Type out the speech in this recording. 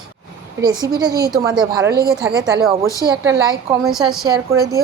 রেসিপিটা যদি তোমাদের ভালো লেগে থাকে তাহলে অবশ্যই একটা লাইক, কমেন্টস আর শেয়ার করে দিও।